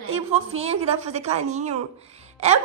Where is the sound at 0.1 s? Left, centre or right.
Centre.